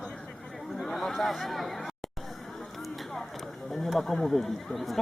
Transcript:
No nie ma komu wybić.